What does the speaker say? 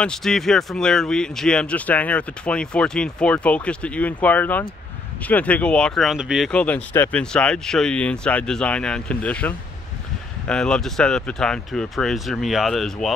I'm Steve here from Laird Wheaton GM, just down here with the 2014 Ford Focus that you inquired on. Just gonna take a walk around the vehicle, then step inside, show you the inside design and condition. And I'd love to set up a time to appraise your Miata as well.